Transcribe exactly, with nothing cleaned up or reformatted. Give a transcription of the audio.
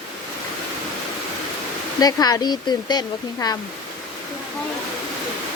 ได้ข่าวดีตื่นเต้นบ่คิงคำ